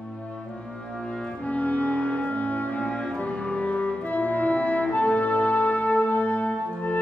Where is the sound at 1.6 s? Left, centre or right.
Left.